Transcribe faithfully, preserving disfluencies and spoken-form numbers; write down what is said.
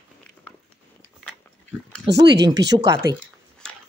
Злыдень писюкатый.